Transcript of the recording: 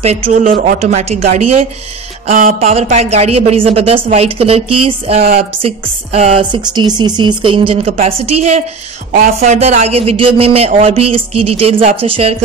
Petrol और automatic गाड़ी है, पावर पैक गाड़ी है, बड़ी ज़बरदस्त वाइट कलर की, 660 cc इसका इंजन कैपेसिटी है। और फर्दर आगे वीडियो में मैं और भी इसकी डिटेल्स आपसे शेयर।